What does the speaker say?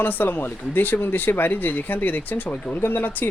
আসসালামু আলাইকুম। দেশ এবং দেশের বাইরে যে যেখান থেকে দেখছেন সবাইকে welcome জানাচ্ছি।